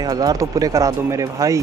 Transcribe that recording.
1000 तो पूरे करा दो मेरे भाई।